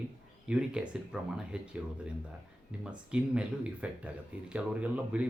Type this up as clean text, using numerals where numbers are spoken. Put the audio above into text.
Uric acid ಪ್ರಮಾಣ ಹೆಚ್ಚಿರೋದ್ರಿಂದ ನಿಮ್ಮ ಸ್ಕಿನ್ ಮೇಲೂ ಇಫೆಕ್ಟ್ ಆಗುತ್ತೆ. ಇದು ಕೆಲವರಿಗೆಲ್ಲ ಬಿಳಿ.